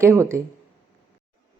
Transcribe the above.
होते.